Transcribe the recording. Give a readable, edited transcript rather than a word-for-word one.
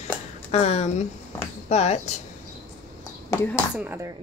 But I do have some other